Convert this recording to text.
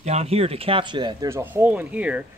down here to capture that. There's a hole in here.